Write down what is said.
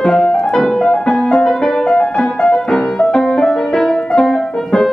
(no speech)